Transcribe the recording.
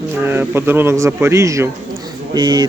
Подарунок Запоріжжю. І